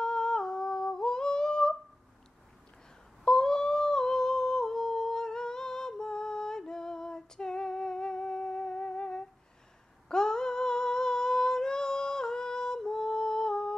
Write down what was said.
O Ramanate.